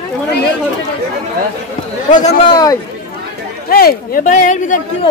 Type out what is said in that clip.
এই এবারে এর ভিতর কি?